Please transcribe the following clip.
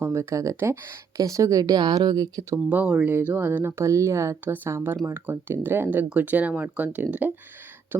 ಹಾಕ್ಕೊಬೇಕಾಗತ್ತೆ. ಕೆಸುಗೆಡ್ಡೆ ಆರೋಗ್ಯಕ್ಕೆ ತುಂಬ ಒಳ್ಳೆಯದು. ಅದನ್ನು ಪಲ್ಯ ಅಥವಾ ಸಾಂಬಾರು ಮಾಡ್ಕೊಂಡು ತಿಂದರೆ, ಅಂದರೆ ಗೊಜ್ಜನ್ನು ಮಾಡ್ಕೊಂಡು ತಿಂದರೆ.